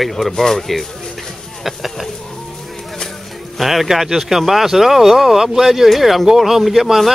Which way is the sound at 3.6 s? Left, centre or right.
Centre.